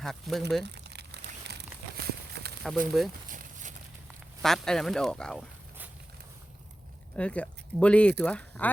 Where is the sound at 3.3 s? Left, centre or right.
Right.